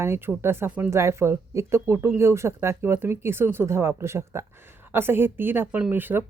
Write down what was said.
आणि छोटासा आपण जायफळ एक तर कुटून घेऊ शकता किंवा तुम्ही किसूनसुद्धा वापरू शकता. असं हे तीन आपण मिश्र.